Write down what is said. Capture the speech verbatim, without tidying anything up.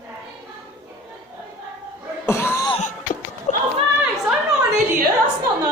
Oh, thanks! I'm not an idiot. That's not nice.